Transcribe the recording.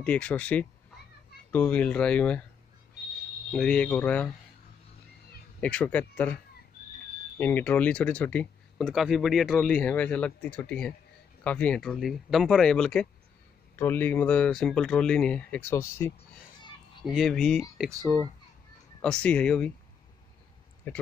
180 two wheel drive में। मेरी एक और रहा 171। इनकी ट्रॉली छोटी छोटी, मतलब काफ़ी बढ़िया ट्रॉली है, वैसे लगती छोटी है, काफ़ी है ट्रॉली, डंपर है बल्कि ट्रॉली, मतलब सिंपल ट्रॉली नहीं है। 180, ये भी 180 है, ये भी।